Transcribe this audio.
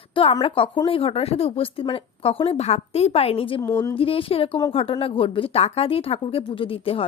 তো আমরা কখনো এই ঘটনার সাথে উপস্থিত মানে কখনোই ভাবতেই পারিনি যে মন্দিরে এসে এরকম ঘটনা ঘটবে, যে টাকা দিয়ে ঠাকুরকে পুজো দিতে হবে।